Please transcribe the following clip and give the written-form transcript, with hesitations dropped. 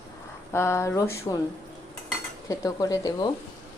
রসুন থেতো করে দেব।